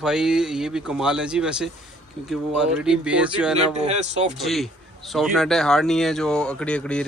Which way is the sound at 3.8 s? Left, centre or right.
Right.